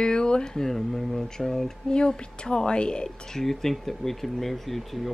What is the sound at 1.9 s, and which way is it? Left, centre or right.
A woman's voice, left.